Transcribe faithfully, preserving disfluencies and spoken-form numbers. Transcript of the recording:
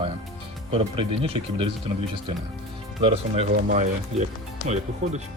Скоро прийде ніж, який буде різати на дві частини. Зараз вона його ламає, як, ну, як виходить.